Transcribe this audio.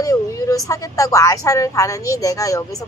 우유를 사겠다고 아샤를 가느니 내가 여기서.